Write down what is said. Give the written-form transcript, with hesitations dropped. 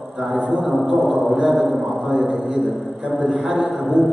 تعرفون أن تعطوا أولادكم عطايا جيدة، كم بالحري أبوكم.